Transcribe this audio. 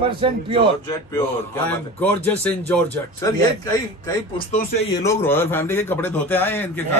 Pure. Georgette pure, क्या बात है। Gorgeous in georgette. Sir ये कई कई पुश्तों से ये लोग रॉयल फैमिली के कपड़े धोते आए हैं इनके।